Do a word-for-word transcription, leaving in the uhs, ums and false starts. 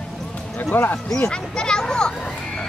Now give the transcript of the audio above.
Ya, kau lah asli. Antar.